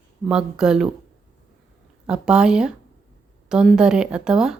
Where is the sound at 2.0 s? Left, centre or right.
Centre.